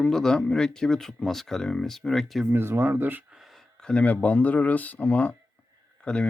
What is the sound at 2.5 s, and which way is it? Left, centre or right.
Speech, right.